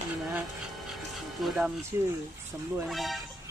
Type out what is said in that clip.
นี่นะฮะ ตัวดำชื่อสำรวยนะครับ